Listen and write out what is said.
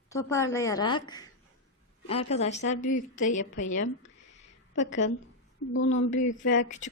Toparlayarak arkadaşlar büyük de yapayım. Bakın bunun büyük veya küçük.